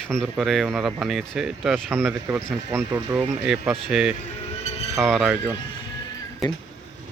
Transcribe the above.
সুন্দর করে ওনারা বানিয়েছে। এটা সামনে দেখতে পাচ্ছেন কন্ট্রোল রুম, এ পাশে খাওয়ার আয়োজন।